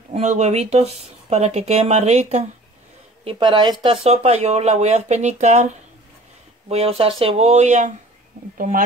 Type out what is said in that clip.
Unos huevitos para que quede más rica. Y para esta sopa yo la voy a espenicar. Voy a usar cebolla, tomate.